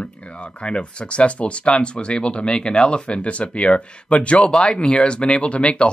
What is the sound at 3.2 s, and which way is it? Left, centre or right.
Speech, left.